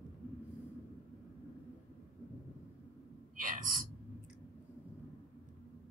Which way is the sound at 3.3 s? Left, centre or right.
Right.